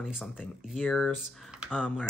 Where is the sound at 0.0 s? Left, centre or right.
Centre.